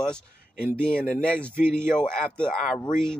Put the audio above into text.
And then the next video after I read